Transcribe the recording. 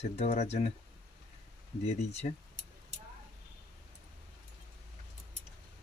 সেদ্ধ করার জন্য দিয়ে দিয়েছে।